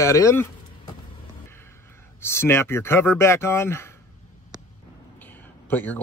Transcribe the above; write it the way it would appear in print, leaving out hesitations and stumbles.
That in, snap your cover back on, put your